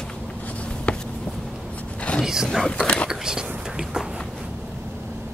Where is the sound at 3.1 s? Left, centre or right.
Centre.